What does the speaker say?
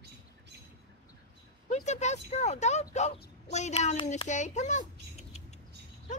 Who's the best girl? Don't go lay down in the shade. Come on. Come